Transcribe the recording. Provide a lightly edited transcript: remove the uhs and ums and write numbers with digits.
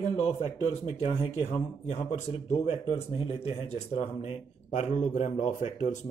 Law of vectors में क्या है कि हम यहाँ पर सिर्फ दो वेक्टर्स नहीं लेते हैं, जिस तरह हमने parallelogram law of vectors.